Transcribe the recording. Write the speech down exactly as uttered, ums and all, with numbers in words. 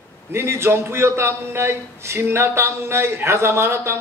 Nini Jompuyo tamungnai, Simna tamungnai, Hejamara tam.